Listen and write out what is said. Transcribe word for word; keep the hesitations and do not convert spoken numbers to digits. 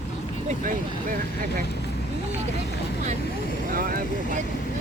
ไม่ไม่ให้ใคร เอาให้พวก